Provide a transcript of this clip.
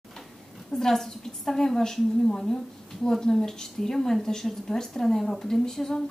Здравствуйте, представляем вашему вниманию лот номер 4, Мента Ширцбер, страна Европы, демисезон.